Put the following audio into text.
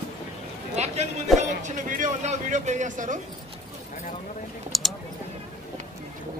వాక్యాన్ని ముందుగా ఒక చిన్న వీడియో ఉంది, ఆ వీడియో ప్లే చేస్తారు.